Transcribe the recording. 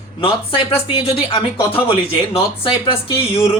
North cypress নিয়ে যদি আমি কথা বলি যে নর্থ সাইপ্রাস কি?